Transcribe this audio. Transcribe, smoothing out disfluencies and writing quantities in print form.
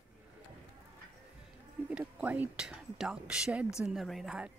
You get a quite dark shades in the red hat.